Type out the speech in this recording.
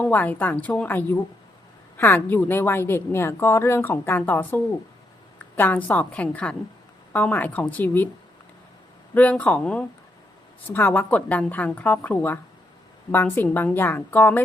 วัยต่างช่วงอายุ หากอยู่ในวัยเด็กเนี่ยก็เรื่องของการต่อสู้ การสอบแข่งขัน เป้าหมายของชีวิต เรื่องของ สภาวะกดดันทางครอบครัว บางสิ่งบางอย่างก็ไม่